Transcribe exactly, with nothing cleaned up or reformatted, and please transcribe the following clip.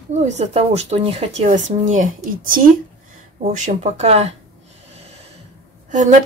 Ну, из-за того, что не хотелось мне идти, в общем, пока на